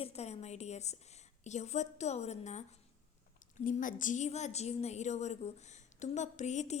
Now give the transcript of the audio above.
ಇರ್ತಾರೆ ಮೈ ಡಿಯರ್ಸ್. ಯಾವತ್ತೂ ಅವರನ್ನು ನಿಮ್ಮ ಜೀವನ ಇರೋವರೆಗೂ ತುಂಬ ಪ್ರೀತಿ.